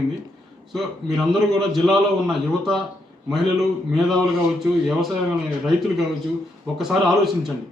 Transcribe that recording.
So మీరందరూ కూడా జిల్లాలో ఉన్న యువత, మహిళలు, మేధావులు కావచ్చు, వ్యవసాయ రైతులు కావచ్చు, ఒక్కసారి ఆలోచించండి.